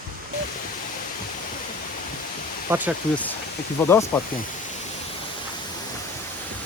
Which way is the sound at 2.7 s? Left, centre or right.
Centre.